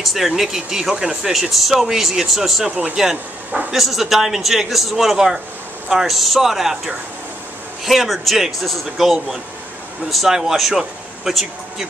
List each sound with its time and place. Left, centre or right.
0.0 s speech: centre
1.3 s speech: centre
2.7 s speech: right
3.7 s speech: centre